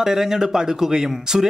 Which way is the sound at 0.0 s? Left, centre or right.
Centre.